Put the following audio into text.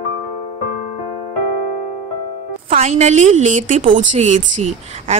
Finally লেতে পৌঁছে গেছি।